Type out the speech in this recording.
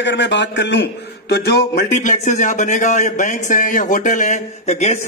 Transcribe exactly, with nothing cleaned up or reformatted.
अगर मैं बात कर लूं तो जो मल्टीप्लेक्सेस यहाँ बनेगा, या बैंक्स हैं, या होटल हैं, या गेस्ट।